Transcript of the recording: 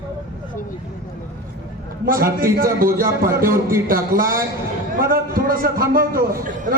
छातीचा बोजा पाट्यावरती टाकलाय. मदत थोडस थांबवतो.